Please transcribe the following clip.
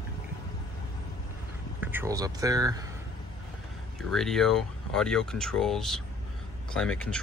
Controls up there, your radio, audio controls, climate control.